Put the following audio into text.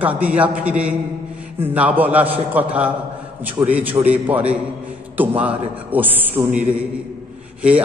কাঁদিয়া ফিরে, না বলা সে কথা ঝরে ঝরে পড়ে তোমার অশ্রুনীরে। হে।